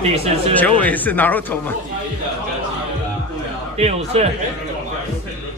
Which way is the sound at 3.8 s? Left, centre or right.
Centre.